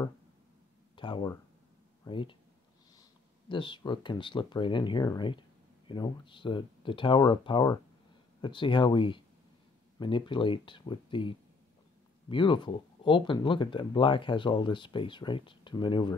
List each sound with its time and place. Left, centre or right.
0.9 s speech: centre